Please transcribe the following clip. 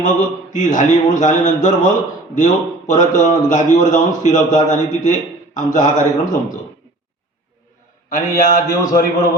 मग ती झाली म्हणून झाल्यानंतर मग देव परत गादीवर जाऊन स्थिरवतात आणि तिथे आमचा हा कार्यक्रम संपतो. आणि या देवस्वारीबरोबर.